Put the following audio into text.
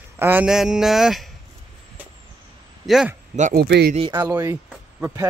And then, yeah, that will be the alloy repair.